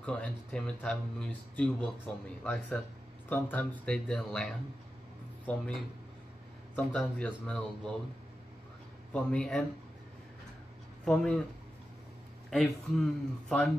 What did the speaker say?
Entertainment type of movies do work for me. Like I said, sometimes they didn't land for me. Sometimes it's middle of the road for me. And for me, a fun